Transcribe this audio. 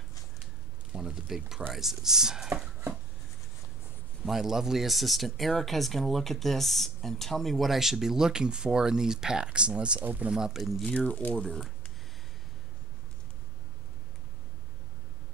One of the big prizes. My lovely assistant Erica is going to look at this and tell me what I should be looking for in these packs. And let's open them up in year order.